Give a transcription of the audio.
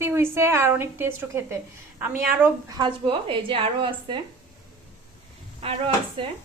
হইছে আর অনেক টেস্টও খেতে। আমি আরো ভাজবো, এই যে আরো আছে, আরো আছে।